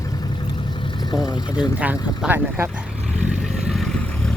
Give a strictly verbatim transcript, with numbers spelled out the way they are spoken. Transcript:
ก็จะเดินทางกลับบ้านนะครับ